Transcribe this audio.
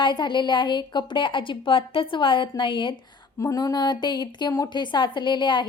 काय झालेले आहे, कपडे अजिबातच वाळत नाही आहेत, म्हणून ते इतके मोठे साचलेले आहे.